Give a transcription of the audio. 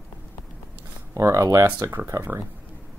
Or elastic recovery.